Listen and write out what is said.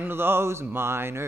Those miners.